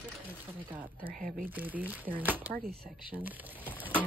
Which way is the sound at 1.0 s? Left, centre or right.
Right.